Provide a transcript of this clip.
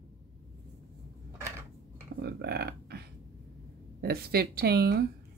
What was that? That's 15.